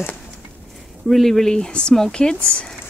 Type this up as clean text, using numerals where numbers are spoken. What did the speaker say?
Really, really small kids.